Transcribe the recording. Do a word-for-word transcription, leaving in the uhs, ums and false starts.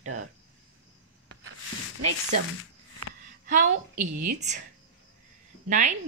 Next sum. How is nine?